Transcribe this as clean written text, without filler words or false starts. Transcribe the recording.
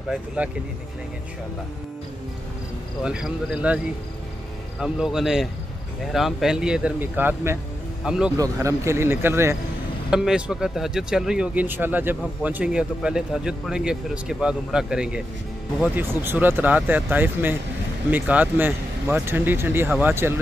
बैतुल्लाह के लिए निकलेंगे इंशाअल्लाह। तो अल्हम्दुलिल्लाह जी हम लोगों ने एहराम पहन लिए इधर मीक़ात में। हम लोग हरम के लिए निकल रहे हैं। हरम में इस वक्त तहज्जुद चल रही होगी इंशाअल्लाह। जब हम पहुँचेंगे तो पहले तहज्जुद पढ़ेंगे, फिर उसके बाद उम्रा करेंगे। बहुत ही खूबसूरत रात है ताइफ में, मीक़ात में बहुत ठंडी ठंडी हवा चल रही।